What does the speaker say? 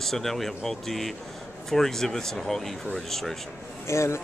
So now we have Hall D for exhibits and Hall E for registration. And